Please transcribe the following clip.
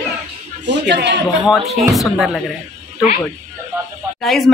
ये देखिए बहुत ही सुंदर लग रहा है, to good guys.